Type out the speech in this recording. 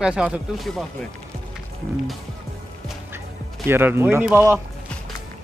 पैसे आ सकते हैं उसके पास में। ये रहा कोई नहीं बाबा।